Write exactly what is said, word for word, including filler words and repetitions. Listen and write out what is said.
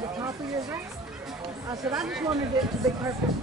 The top of your hat. I said, I just wanted it to be perfect.